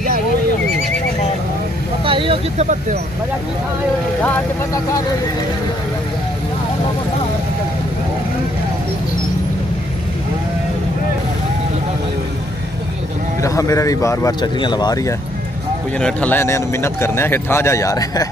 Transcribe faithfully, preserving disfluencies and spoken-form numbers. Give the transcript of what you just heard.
पता ही कितने बत्ते हो। राह मेरा भी बार बार चक्रियाँ लवा रही है, कोई हेठा लैने मिन्नत करने हेठा जा यार।